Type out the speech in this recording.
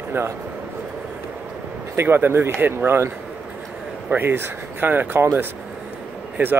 And I think about that movie Hit and Run, where he's kind of calm as his